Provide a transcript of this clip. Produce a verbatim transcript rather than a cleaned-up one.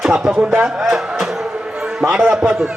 తప్పకుండా మాట తప్పద్దు.